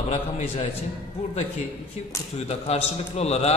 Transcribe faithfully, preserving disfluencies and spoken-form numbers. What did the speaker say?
Bırakamayacağı için buradaki iki kutuyu da karşılıklı olarak.